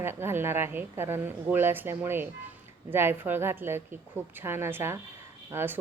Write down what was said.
घालणार आहे, कारण गूळ असल्यामुळे जायफळ घातलं की खूप छान असा.